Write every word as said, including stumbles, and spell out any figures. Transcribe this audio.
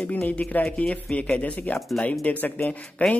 भी नहीं दिख रहा है कि ये फेक है। जैसे कि आप लाइव देख सकते हैं, कहीं।